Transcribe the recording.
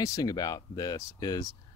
Nice thing about this is